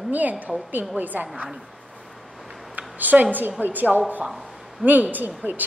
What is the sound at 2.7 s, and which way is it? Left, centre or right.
A woman's voice, right.